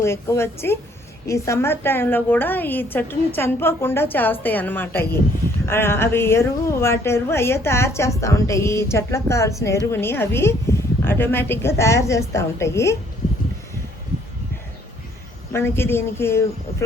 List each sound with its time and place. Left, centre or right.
0.0 s a woman's voice: centre
15.5 s a woman's voice: centre